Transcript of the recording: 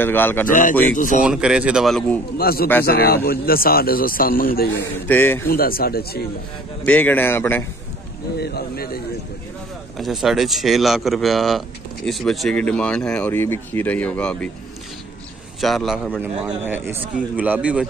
गाल कर दो, कोई फोन करे से तो वालों को बस पैसे दसा दसो सा मंगदे ते उंदा 6.5 लाख। बे कड़े हैं अपने। अच्छा, 6.5 लाख रुपया इस बच्चे की डिमांड है और ये भी खीरा ही होगा अभी। 4 लाख रुपए डिमांड है इसकी। गुलाबी।